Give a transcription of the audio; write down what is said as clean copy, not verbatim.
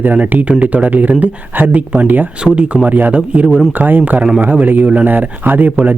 எதிரான T20 தொடரில் இருந்து ஹர்திக் பாண்டியா, சூரியகுமார் யாதவ் இருவரும் காயம் காரணமாக விலகியுள்ளனர். அதேபோல